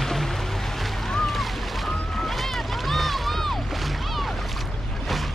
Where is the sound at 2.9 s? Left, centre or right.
Centre.